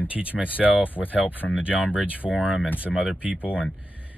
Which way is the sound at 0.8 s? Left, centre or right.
Left.